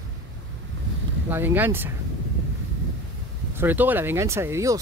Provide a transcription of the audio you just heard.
La venganza. Sobre todo la venganza de Dios.